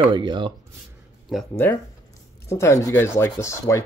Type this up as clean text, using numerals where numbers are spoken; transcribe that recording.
There we go. Nothing there. Sometimes you guys like to swipe.